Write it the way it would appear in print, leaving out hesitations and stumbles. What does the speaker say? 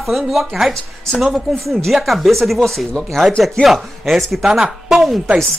Falando do Lockhart, senão eu vou confundir a cabeça de vocês. Lockhart aqui, ó, é esse que tá na ponta esquerda.